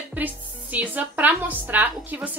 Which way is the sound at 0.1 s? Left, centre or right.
Right.